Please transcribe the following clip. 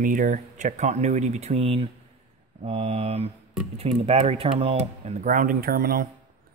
Meter, check continuity between the battery terminal and the grounding terminal.